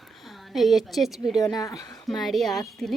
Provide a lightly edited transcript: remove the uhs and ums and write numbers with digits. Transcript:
ಹೆಚ್ಚು ಹೆಚ್ಚು ವಿಡಿಯೋನ ಮಾಡಿ ಹಾಕ್ತೀನಿ.